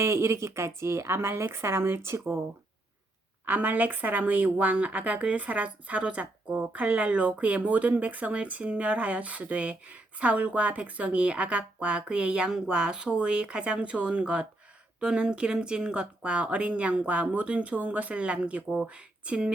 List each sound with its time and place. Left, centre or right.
0.0 s speech: right
3.4 s speech: right